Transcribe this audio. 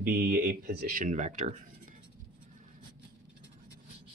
Be a position vector.